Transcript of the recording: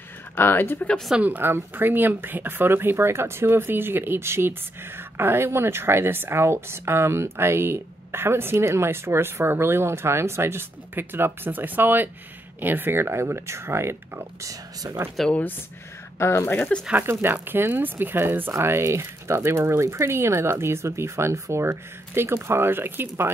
I did pick up some premium photo paper. I got two of these. You get 8 sheets. I want to try this out. I haven't seen it in my stores for a really long time, so I just picked it up since I saw it and figured I would try it out. So I got those. I got this pack of napkins because I thought they were really pretty and I thought these would be fun for decoupage. I keep buying